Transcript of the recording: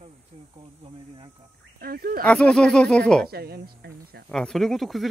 通行止めでなんか。あ、そうそうそうそうそう。ありました。あ、それごと崩れ。